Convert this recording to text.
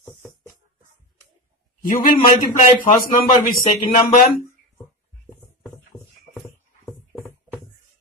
You will multiply first number with second number.